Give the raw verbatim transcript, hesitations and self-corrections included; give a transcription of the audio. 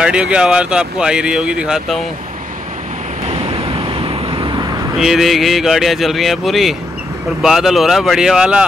गाड़ियों की आवाज़ तो आपको आ ही रही होगी, दिखाता हूँ। ये देखिए गाड़ियाँ चल रही हैं पूरी, और बादल हो रहा है बढ़िया वाला।